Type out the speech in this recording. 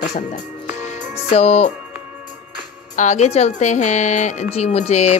पसंद है। सो आगे चलते हैं जी। मुझे।